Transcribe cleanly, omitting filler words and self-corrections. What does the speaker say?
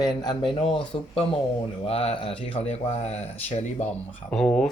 เป็น albino super mo หรือว่าที่เขาเรียกว่า cherry bomb ครับ โอ้โห